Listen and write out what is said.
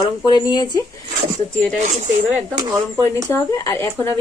গরম করে নিয়েছি। তো চিড়েটাকে কিন্তু এইভাবে একদম নরম করে নিতে হবে। আর এখন আমি